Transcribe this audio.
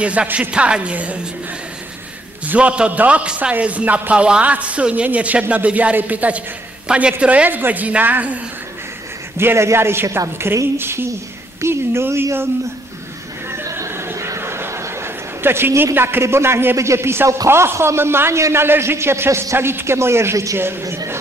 Za czytanie. Złoto doksa jest na pałacu, nie? Nie trzeba by wiary pytać, panie, która jest godzina? Wiele wiary się tam kręci, pilnują. To ci nikt na trybunach nie będzie pisał, kocham Manię należycie przez calitkie moje życie.